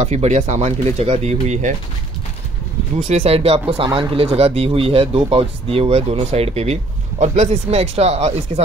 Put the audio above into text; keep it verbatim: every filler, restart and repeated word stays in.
काफ़ी बढ़िया सामान के लिए जगह दी हुई है। दूसरे साइड पे आपको सामान के लिए जगह दी हुई है, दो पाउच दिए हुए हैं दोनों साइड पे भी। और प्लस इसमें एक्स्ट्रा इसके साथ।